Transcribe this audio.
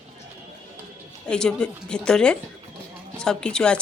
এই যে ভেতরে সব কিছু আছে।